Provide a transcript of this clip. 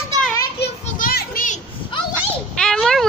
What the heck? You forgot me. Oh wait. And we're